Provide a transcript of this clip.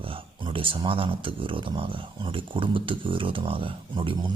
உன்னுடைய சமாதானத்துக்கு விரோதமாக, உன்னுடைய குடும்பத்துக்கு விரோதமாக, உன்னுடைய